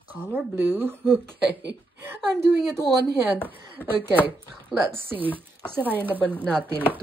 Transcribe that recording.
Color blue. Okay. I'm doing it one hand. Okay. Let's see. Sirayan na ba natin ito?